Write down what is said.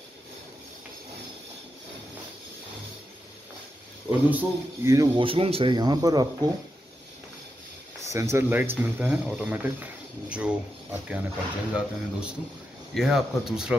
और दोस्तों ये जो वॉशरूम्स है यहाँ पर आपको सेंसर लाइट्स मिलते हैं ऑटोमेटिक, जो आपके आने पर जल जाते हैं दोस्तों। यह है आपका दूसरा।